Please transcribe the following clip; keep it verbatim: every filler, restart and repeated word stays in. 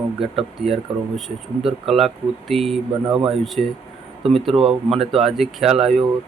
Get up તૈયાર કરવામાં આવ્યું છે. સુંદર કલાકૃતિ બનાવવામાં આવ્યું છે. તો મિત્રો, મને તો આજે ખ્યાલ આવ્યો.